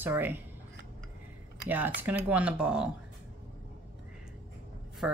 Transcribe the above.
Sorry. Yeah, it's gonna go on the ball.